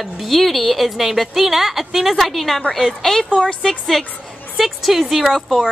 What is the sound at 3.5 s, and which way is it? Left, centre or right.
Speech, centre.